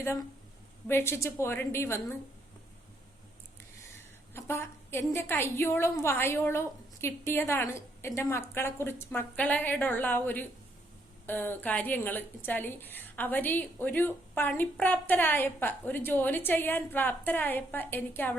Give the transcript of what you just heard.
ഉപേക്ഷിച്ച് പോരേണ്ടി വന്ന്. അപ്പൊ എന്റെ കയ്യോളം വായോളം കിട്ടിയതാണ് എന്റെ മക്കളെ കുറിച്ച്, മക്കളോടുള്ള ആ ഒരു കാര്യങ്ങൾ വെച്ചാൽ അവർ ഒരു പണിപ്രാപ്തരായപ്പ, ഒരു ജോലി ചെയ്യാൻ പ്രാപ്തരായപ്പ എനിക്ക്.